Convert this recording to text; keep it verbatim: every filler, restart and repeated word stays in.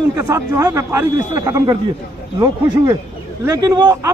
उनके साथ जो है व्यापारिक रिश्ते खत्म कर दिए, लोग खुश हुए, लेकिन वो अब।